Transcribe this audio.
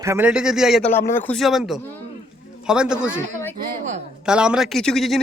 ফ্যামিলিটিকে দিয়ে যায়, তাহলে আপনারা খুশি হবেন তো? হবেন তো খুশি? তাহলে আমরা কিছু কিছু জিনিস।